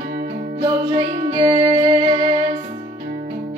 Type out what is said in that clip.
Dobrze im jest.